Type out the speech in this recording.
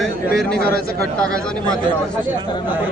पेरणी करायचं, खत टाकायचं आणि माती लावायचं.